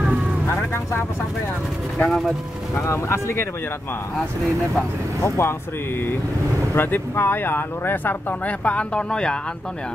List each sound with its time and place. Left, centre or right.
0.5 s vehicle: left
2.0 s speech: centre
2.7 s speech: left
5.2 s speech: left
6.7 s speech: left; by 9.4 s centre